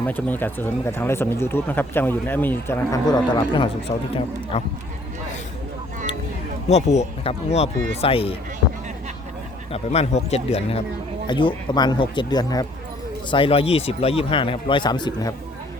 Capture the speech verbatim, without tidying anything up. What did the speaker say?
มาชมบรรยากาศสดๆกับทางไลฟ์สดใน YouTube นะครับจ้างมาอยู่ในมีจารังคารผู้เราตลาดพฤหัสศุกร์เสาร์อาทิตย์นะครับเอา งัวผูนะครับงัวผูใส่ อ่าประมาณ หกเจ็ด เดือนนะครับ อายุประมาณ หกเจ็ด เดือนนะครับ ไซส์ร้อยยี่สิบ ร้อยยี่สิบห้านะครับร้อยสามสิบนะครับ